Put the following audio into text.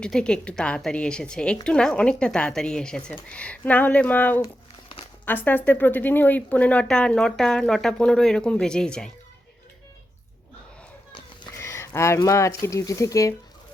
থেকে একটু তাড়াতাড়ি এসেছে, একটু না অনেকটা তাড়াতাড়ি এসেছে। না হলে মা আস্তে আস্তে প্রতিদিনই ওই 8:45, 9টা, 9টা 15 এরকম বেজেই যায়। আর মা আজকে ডিউটি থেকে